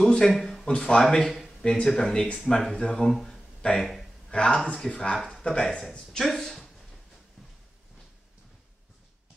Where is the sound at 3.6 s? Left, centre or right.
Left.